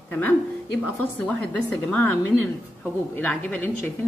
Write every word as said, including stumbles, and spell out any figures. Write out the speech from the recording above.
تمام. يبقى فص واحد بس يا جماعة من الحبوب العجيبة اللي أنتم شايفينها.